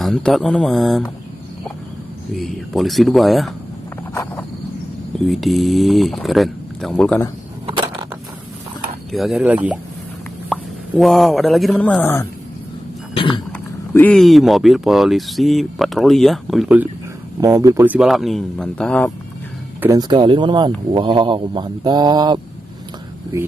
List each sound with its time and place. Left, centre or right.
0.0 s speech: centre
2.3 s speech: centre
4.1 s cricket: centre
5.2 s speech: centre
7.6 s a sound: centre
9.1 s speech: centre
13.1 s a sound: left
13.5 s speech: centre
17.4 s speech: centre
19.8 s speech: centre